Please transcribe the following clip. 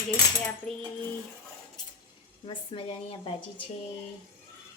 ગઈ છે આપણી મસ્ત મજાની આ ભાજી છે.